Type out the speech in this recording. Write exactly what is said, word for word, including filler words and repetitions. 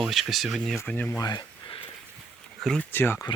Сьогодні, я понимаю. Крутяк.